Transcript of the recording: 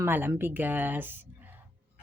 Mahal ang bigas.